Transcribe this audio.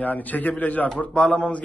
Yani çekebileceği akort bağlamamız.